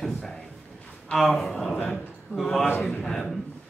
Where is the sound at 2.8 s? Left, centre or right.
Centre.